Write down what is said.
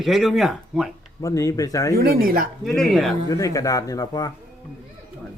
ใส่ตรงเนี้ยห่วย บ่หนีไปไส อยู่ในนี่ล่ะ อยู่ในนี่ล่ะ อยู่ในกระดาษนี่ล่ะพ่อ